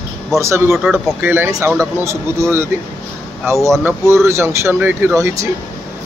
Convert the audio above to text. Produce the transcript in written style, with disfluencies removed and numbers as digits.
ବର୍ଷା ବି ଗୋଟେ ଗୋଟେ ପକେଇଲାଣି, ସାଉଣ୍ଡ ଆପଣଙ୍କୁ ଶୁଭୁଥିବ ଯଦି। ଆଉ ଅନପୁର ଜଙ୍କସନରେ ଏଠି ରହିଛି।